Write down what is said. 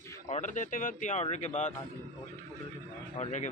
Order देते वक्त या ऑर्डर के बाद? हाँ जी, ऑर्डर के बाद। ऑर्डर के।